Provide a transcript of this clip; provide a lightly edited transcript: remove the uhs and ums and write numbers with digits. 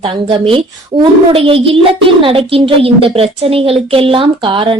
தங்கமே, உன்னுடைய இல்லத்தில் நடக்கின்ற இந்த பிரச்சனைகளுக்கெல்லாம் காரணம்.